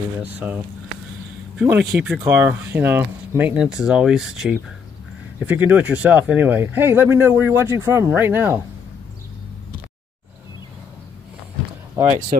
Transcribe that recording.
Do this. So if you want to keep your car, you know, maintenance is always cheap. If you can do it yourself anyway. Hey, let me know where you're watching from right now. All right, so